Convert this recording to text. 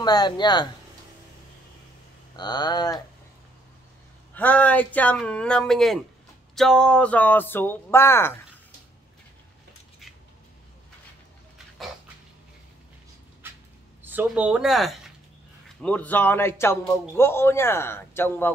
Mềm nha. Đấy. 250.000 cho giò số 3. Số 4 này. Một giò này trồng vào gỗ nha, trồng vào.